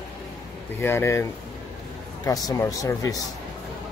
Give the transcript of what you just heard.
Tihianin customer service.